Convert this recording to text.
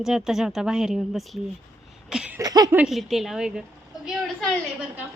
जेवता जेवता बाहेर येऊन बसली. काय म्हणली तिला वय ग? एवढं चाललंय बरं का.